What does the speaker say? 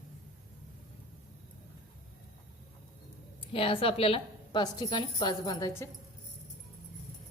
हे असं आपल्याला 5 ठिकाणी 5 बांधायचे.